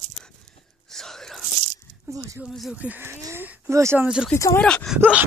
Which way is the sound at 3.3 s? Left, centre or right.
Right.